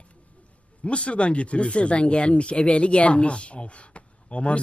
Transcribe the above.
Mısır'dan getiriyorsunuz. Mısır'dan gelmiş, evveli gelmiş. Ha, of. Aman.